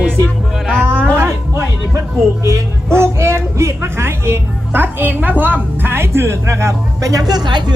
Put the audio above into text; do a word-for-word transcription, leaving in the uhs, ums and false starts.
สิบ อ้อยอ้อยนี่เพิ่นปลูกเอง ปลูกเอง รีดมาขายเอง ตัดเองมาพร้อม ขายถูกนะครับ เป็นหยังคือขายถือ